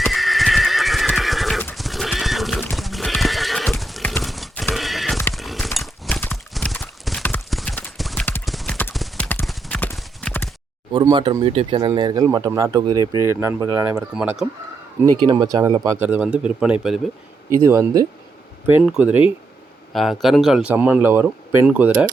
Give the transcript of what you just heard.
ஒரு மாற்றம் YouTube channel நேயர்கள் மற்றும் நாட்டு குதிரை நண்பர்கள் அனைவருக்கும் வணக்கம். இன்றைக்கி நம்ம சேனலில் பார்க்குறது வந்து விற்பனை பதிவு. இது வந்து பெண் குதிரை, கருங்கால் சம்மனில் வரும் பெண் குதிரை.